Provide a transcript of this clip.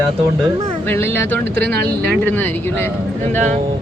വെള്ളമില്ലാത്തോണ്ട് ഇത്രയും നാൾ ഇല്ലാണ്ടിരുന്നതായിരിക്കും അല്ലേ? എന്താ?